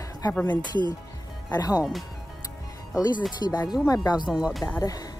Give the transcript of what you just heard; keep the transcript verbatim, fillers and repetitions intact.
Peppermint tea at home. At least the tea bags. Oh, my brows don't look bad.